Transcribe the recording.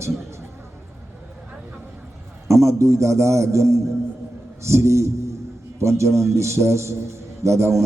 আমার দুই দাদা, একজন শ্রী পঞ্চানন বিশ্বাস দাদা।